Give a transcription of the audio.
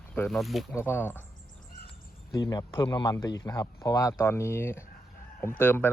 เปิดโน้ตบุ๊กแล้วก็ remap เพิ่มน้ำมันไปอีกนะครับ เพราะว่าตอนนี้ ผมเติมไป